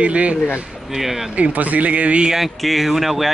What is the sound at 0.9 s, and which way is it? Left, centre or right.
Speech, centre.